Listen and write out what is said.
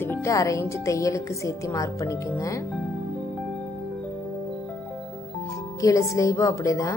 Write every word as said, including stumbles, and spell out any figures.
விட்டு அரை இன்ச்சு தையலுக்கு சேர்த்து மார்க் பண்ணிக்கோங்க. கீழே ஸ்லீவும் அப்படி தான்.